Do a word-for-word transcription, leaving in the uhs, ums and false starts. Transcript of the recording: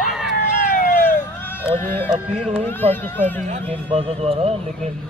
और ये अपील हुई पाकिस्तानी गेंदबाजों द्वारा, लेकिन।